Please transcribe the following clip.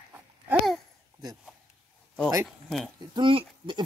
There. Oh. Right? It will.